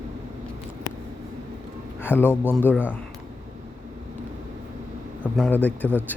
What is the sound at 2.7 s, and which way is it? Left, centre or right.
Speech, centre.